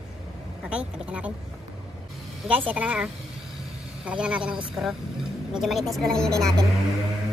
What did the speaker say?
Okay, kabit na natin. Guys, ito na nga oh. Nalagyan na natin ng screw. Medyo maliit na screw lang ilagay natin.